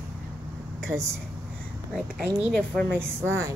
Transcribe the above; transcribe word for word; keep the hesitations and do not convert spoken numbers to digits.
'Cause, like, I need it for my slime.